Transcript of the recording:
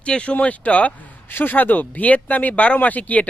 চেয়ে সুমিষ্ট সুস্বাদু ভিয়েতনামি 12 মাসি কি এটা?